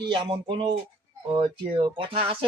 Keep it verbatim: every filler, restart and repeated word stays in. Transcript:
এমন কোনো ও, যে কথা আছে?